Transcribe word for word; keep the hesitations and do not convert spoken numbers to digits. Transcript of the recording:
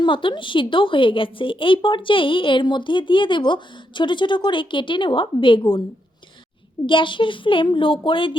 মতন সিদ্ধ হয়ে গেছে। এই পর্যায়ে এর মধ্যে দিয়ে দেব ছোট ছোট করে কেটে নেওয়া বেগুন। গ্যাসের ফ্লেম লো করে।